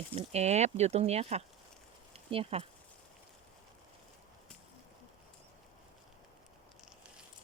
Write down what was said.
มันแอบอยู่ตรงเนี้ยค่ะ เนี่ยค่ะ